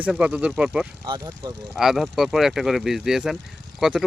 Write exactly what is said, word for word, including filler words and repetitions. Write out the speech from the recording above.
কত দূর পর পর? আধ হাত পর পর। আধ হাত পর পর একটা করে বীজ দিয়েছেন। কতটুকু?